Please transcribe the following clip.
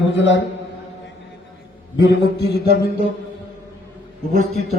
উপজেলার বীর মুক্তিযোদ্ধাবৃন্দ উপস্থিত।